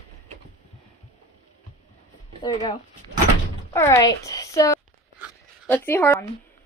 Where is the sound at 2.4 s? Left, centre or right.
Centre.